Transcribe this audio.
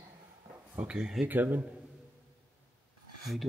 Okay, hey Kevin. How you doing?